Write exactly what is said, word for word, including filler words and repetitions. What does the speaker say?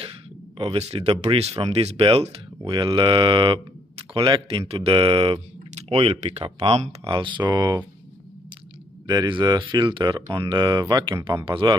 Obviously the breeze from this belt will uh, collect into the oil pickup pump. Also there is a filter on the vacuum pump as well.